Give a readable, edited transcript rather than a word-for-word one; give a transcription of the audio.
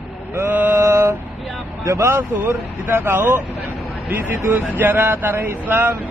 Jabal Tsur kita tahu di situs sejarah tarikh Islam.